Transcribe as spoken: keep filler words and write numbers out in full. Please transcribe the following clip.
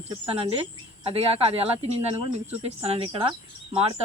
చెప్తానండి. అదిగాక అది ఎలా తినిందని కూడా మీకు చూపిస్తానండి. ఇక్కడ మామిడి.